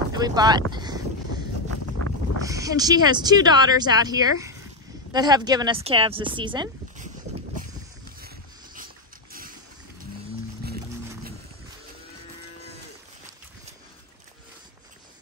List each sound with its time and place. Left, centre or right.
0.1 s boat: centre
2.0 s boat: left
2.4 s speech: centre
8.7 s dog: right